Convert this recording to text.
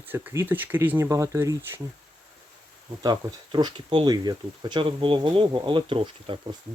Це квіточки різні багаторічні. Отак от. Трошки полив я тут. Хоча тут було волого, але трошки так просто.